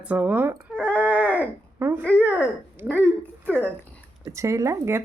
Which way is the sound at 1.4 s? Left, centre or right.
Right.